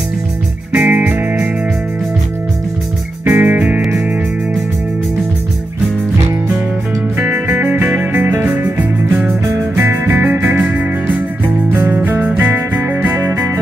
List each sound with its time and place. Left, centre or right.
0.7 s music: right
3.3 s music: right
7.2 s music: right
8.2 s music: right
8.5 s music: right